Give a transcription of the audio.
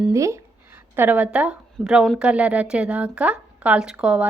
తర్వాత brown colour వచ్చేదాకా కాల్చుకోవాలి.